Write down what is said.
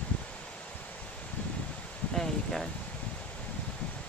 There you go.